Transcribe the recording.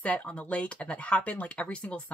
On the lake, and that happened like every single summer.